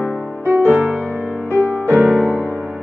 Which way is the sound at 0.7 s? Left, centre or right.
Right.